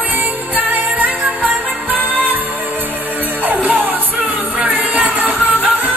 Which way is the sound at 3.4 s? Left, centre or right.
Right.